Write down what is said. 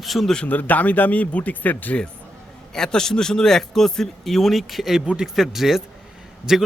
সুন্দর সুন্দর দামি দামি বুটিক্সের ড্রেস, এত সুন্দর সুন্দর এক্সক্লুসিভ ইউনিক এই বুটিক্সের ড্রেস যেগুলো।